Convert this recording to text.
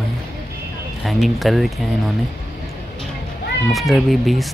Hanging कर रखे हैं इन्होंने। मफलर भी 20।